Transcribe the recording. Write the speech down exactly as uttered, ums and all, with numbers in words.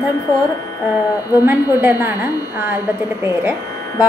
Four womanhood എന്നാണ് ആ ആൽബത്തിന്റെ പേര്.